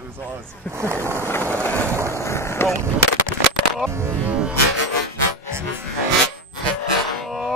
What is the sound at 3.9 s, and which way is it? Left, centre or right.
Speech, right.